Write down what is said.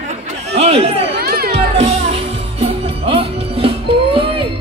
¡Ay! Oh.